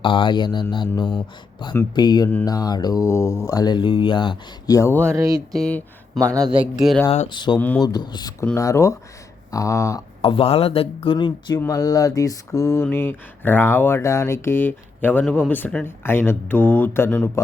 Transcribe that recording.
ఆయన నన్ను పంపియున్నాడు. హల్లెలూయా. ఎవరైతే మన దగ్గర సొమ్ము దోసుకున్నారో వాళ్ళ దగ్గర నుంచి మళ్ళా తీసుకుని రావడానికి ఎవరిని పంపిస్తాడండి? ఆయన దూతను.